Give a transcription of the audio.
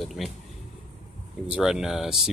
To me. He was riding a C.